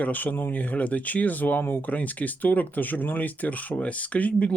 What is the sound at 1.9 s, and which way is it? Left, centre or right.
Speech, left.